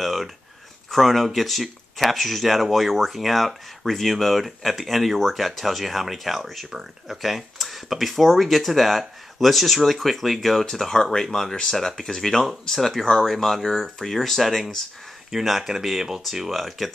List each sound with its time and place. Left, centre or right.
0.0 s a sound: centre
0.8 s speech: centre
15.3 s speech: centre